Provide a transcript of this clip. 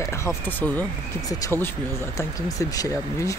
Hafta sonu kimse çalışmıyor zaten. Kimse bir şey yapmıyor.